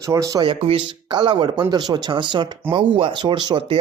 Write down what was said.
1621, Kalavad 1566, Mahuva 1613.